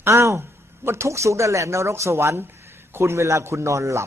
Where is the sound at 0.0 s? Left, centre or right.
Right.